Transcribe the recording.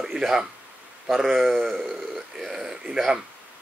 Ilham.